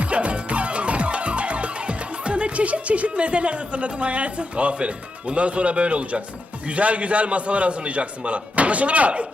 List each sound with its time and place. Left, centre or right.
0.0 s music: right
6.7 s a man's voice: right